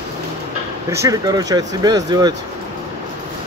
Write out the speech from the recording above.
Решили, короче, от себя сделать.